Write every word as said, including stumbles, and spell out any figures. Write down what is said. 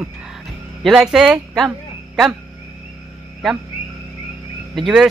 You like say? Come, come, come. Did you wear